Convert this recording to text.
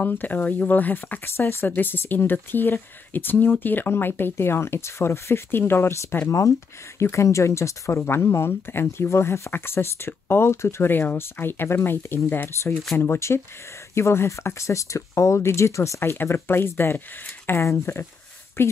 You will have access. This is in the tier. It's new tier on my Patreon. It's for $15 per month. You can join just for 1 month and you will have access to all tutorials I ever made in there, so you can watch it. You will have access to all digitals I ever placed there. And please